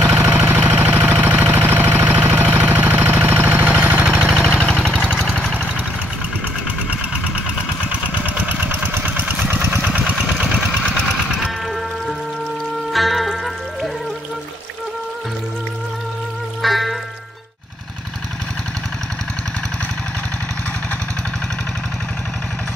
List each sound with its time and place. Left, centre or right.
0.1 s a sound: right
4.4 s a sound: centre
7.9 s lawn mower: right
9.5 s engine: right
12.9 s music: centre
16.6 s music: centre